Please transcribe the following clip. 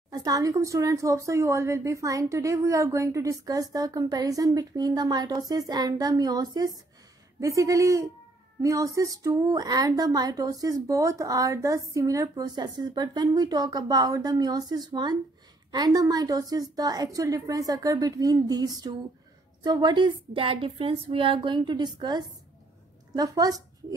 Assalamu alaikum students, hope so you all will be fine. Today we are going to discuss the comparison between the mitosis and the meiosis. Basically, meiosis 2 and the mitosis both are the similar processes, but when we talk about the meiosis 1 and the mitosis, the actual difference occur between these two. So what is that difference we are going to discuss? The first